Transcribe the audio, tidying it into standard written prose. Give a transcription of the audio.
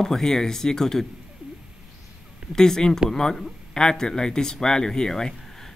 Output here is equal to this input added like this value here, right?